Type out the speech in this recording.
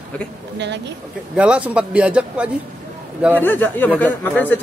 Oke. Ada lagi? Oke. Gala sempat diajak, Pak Haji? Gala diajak, iya, makanya saya.